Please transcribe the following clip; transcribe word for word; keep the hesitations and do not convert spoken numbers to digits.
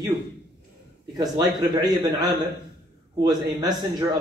You. Because like Rib'i ibn Amir, who was a messenger of